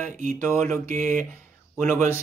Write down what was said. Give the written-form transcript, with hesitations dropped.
Y todo lo que uno considera.